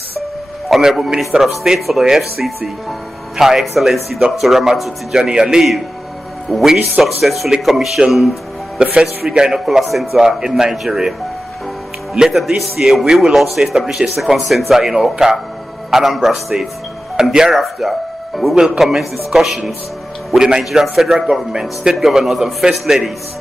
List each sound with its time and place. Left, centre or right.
0.7 s a man's voice: centre
8.8 s a man's voice: right
9.7 s speech: centre
10.2 s a man's voice: centre